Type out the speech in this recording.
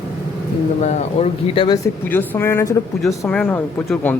ওর ঘিটা বেশ সেই পুজোর সময় এনেছিল, পুজোর সময় না প্রচুর গন্ধ।